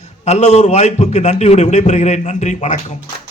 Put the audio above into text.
நல்லதொரு வாய்ப்புக்கு நன்றியோடு விடைபெறுகிறேன். நன்றி, வணக்கம்.